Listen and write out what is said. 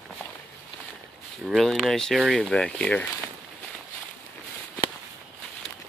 It's a really nice area back here.